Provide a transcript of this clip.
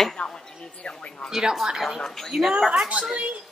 You don't want any? You know, actually,